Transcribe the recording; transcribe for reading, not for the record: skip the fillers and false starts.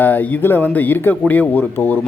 இதில் வந்து இருக்கக்கூடிய ஒரு இப்போ ஒரு